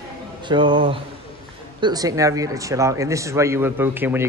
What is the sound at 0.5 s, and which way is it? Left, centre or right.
A man's voice, centre.